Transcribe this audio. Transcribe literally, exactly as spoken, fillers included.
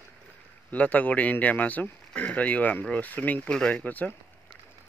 लतागुडी इन्डियामा छौँ र यो हाम्रो स्विमिङ पुल रहेको छ।